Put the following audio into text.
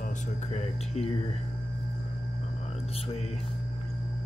Also cracked here, this way.